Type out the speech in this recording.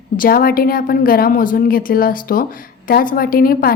ज्या वाटीने आपण गरा मोजून घेतलेला असतो त्याच वाटीने पाणी.